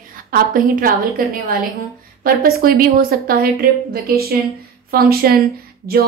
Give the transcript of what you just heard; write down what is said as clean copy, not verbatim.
आप कहीं ट्रैवल करने वाले हों, पर्पस कोई भी हो सकता है, trip, vacation, function, job.